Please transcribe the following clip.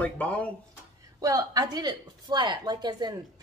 Ball? Well, I did it flat, like as in.